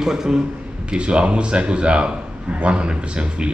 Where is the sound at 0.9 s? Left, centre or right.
Right.